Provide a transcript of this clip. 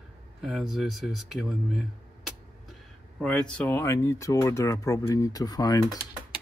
And this is killing me. Right, so I need to order, I probably need to find.